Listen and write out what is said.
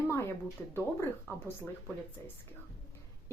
Має бути добрих або злих поліцейських.